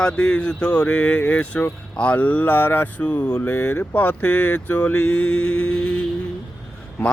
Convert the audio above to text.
হাদিস ধরে এসো আল্লাহ রাসূলের পথে চলি।